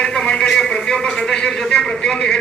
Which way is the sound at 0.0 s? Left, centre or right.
Centre.